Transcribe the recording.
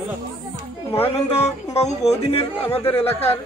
মহানন্দ বাবু বহুদিনের আমাদের এলাকার।